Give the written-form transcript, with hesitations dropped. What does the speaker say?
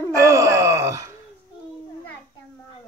Ugh.